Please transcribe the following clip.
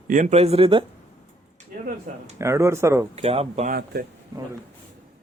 ಏನ್ ಪ್ರೈಸ್ ರೀ ಇದು? 2,500. 2,500. ಕ್ಯಾ ಬಾತ್ ನೋಡ್ರಿ.